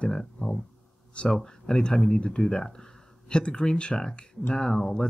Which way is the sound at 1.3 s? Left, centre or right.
Centre.